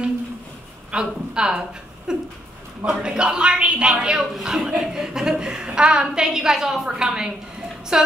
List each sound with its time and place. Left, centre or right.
0.9 s a woman's voice: centre